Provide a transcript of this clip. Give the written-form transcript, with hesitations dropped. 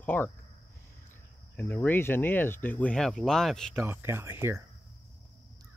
Park. And the reason is that we have livestock out here.